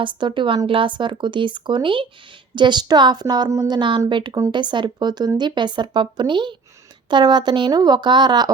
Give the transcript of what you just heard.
తోటి 1 గ్లాస్ వరకు తీసుకొని just half an hour ముందు నానబెట్టుకుంటే సరిపోతుంది పెసరపప్పుని. తర్వాత నేను ఒక